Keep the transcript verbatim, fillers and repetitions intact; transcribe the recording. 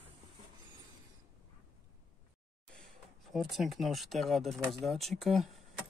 Փորձենք նոր տեղադրված դատչիկը։